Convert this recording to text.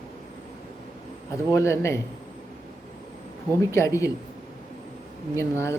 അതുപോലെ തന്നെ ഭൂമിക്കടിയിൽ ഇങ്ങനെ.